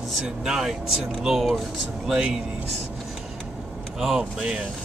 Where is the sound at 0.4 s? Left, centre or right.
Centre.